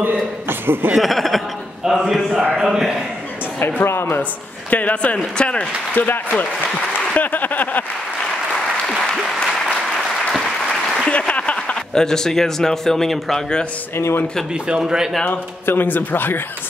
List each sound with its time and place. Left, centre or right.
0.5 s speech: right
0.9 s a man's voice: centre
3.5 s speech: left
3.8 s a man's voice: left
4.2 s speech: left
5.9 s speech: left
7.2 s a sound: left
11.1 s a man's voice: left; by 13.4 s centre
13.9 s speech: left
15.6 s a man's voice: left